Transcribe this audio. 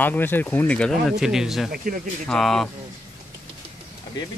आग में से खून निकल रहा है हथेली से। हाँ। अभी।